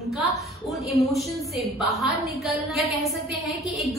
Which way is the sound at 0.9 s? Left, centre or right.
Centre.